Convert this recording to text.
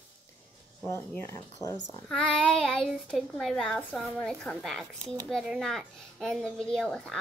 Well, you don't have clothes on. Hi, I just took my bath, so I'm going to come back. So you better not end the video without.